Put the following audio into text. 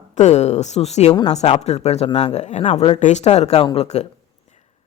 10 சுசியவும் நான் சாப்பிட்டுருப்பேன்னு சொன்னாங்க. ஏன்னா அவ்வளோ டேஸ்ட்டாக இருக்கா அவங்களுக்கு.